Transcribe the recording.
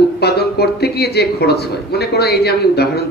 উৎপাদন করতে গিয়ে যে খরচ হয়, মনে করো এই যে আমি উদাহরণ।